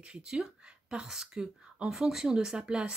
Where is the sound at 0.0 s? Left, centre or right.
Centre.